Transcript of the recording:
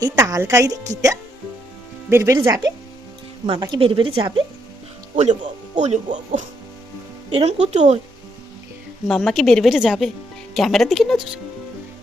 এই তাল কাইরি কিটা বের বেড়ে যাবে? মামা কি বেড়ে বেড়ে যাবে? ওলো বাবু, ওলো বাবু, এরম কোথায়? মাম্মা কি বেড়ে বেড়ে যাবে? ক্যামেরার দিকে নজর।